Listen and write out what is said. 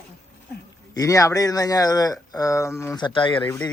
ഇനി അവിടെ ഇരുന്ന് കഴിഞ്ഞാൽ അത് സെറ്റാകില്ല. ഇവിടെ.